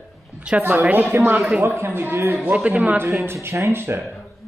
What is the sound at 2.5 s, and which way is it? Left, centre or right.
Speech, right.